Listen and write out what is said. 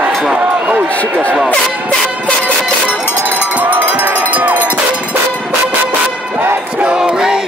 That's loud. Holy shit, that's loud. Let's go.